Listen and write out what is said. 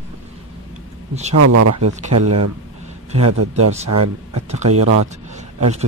إن شاء الله راح نتكلم في هذا الدرس عن التغيرات.